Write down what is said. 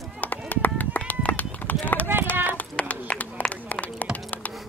Get ready, Ash.